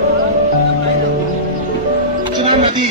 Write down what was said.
नदी।